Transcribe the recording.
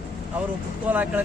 ಅವರು ಕುತ್ಕೋಲ.